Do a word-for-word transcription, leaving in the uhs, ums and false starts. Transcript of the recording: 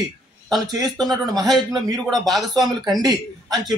తను చేస్తున్నటువంటి మహాయజ్ఞంలో మీరు కూడా భాగస్వాములు కండి అని చెప్పి.